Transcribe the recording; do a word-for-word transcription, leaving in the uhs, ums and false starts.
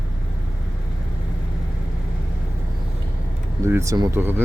Дивіться мотогодини.